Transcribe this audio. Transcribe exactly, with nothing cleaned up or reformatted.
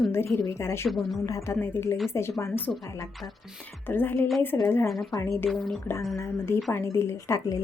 सुंदर हिरवेगार असे बनवून राहतात, नाही तर लगेच त्याची पानं सुकायला लागतात. तर झालेलं आहे सगळ्या झाडांना पाणी देऊन, इकडं अंगणामध्येही पाणी दिले टाकलेलं.